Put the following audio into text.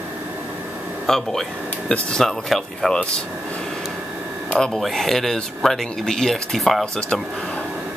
Oh boy, this does not look healthy, fellas. Oh boy, it is writing the ext file system.